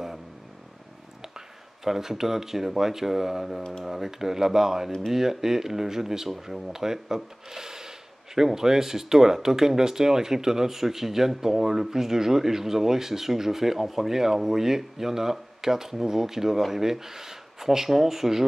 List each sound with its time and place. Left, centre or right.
1.9 s speech: centre
7.5 s a sound: centre
8.4 s speech: centre